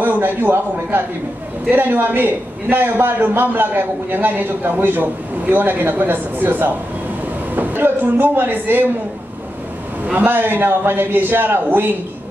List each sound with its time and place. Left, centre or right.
0.0 s a man's voice: right
10.1 s a man's voice: right